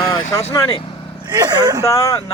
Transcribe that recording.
शासनाने त्यांचा.